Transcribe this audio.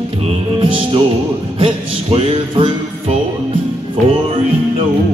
Company store, head square through four, for you know.